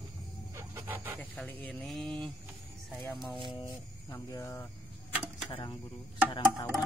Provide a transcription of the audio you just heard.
Oke, kali ini saya mau ngambil sarang tawon.